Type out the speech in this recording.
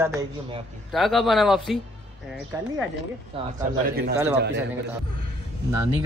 दे दी हमें आपकी। क्या कब आना वापसी? कल ही आ जाएंगे। हाँ, कल आ जाएंगे, कल वापस आ जाएंगे। नानी।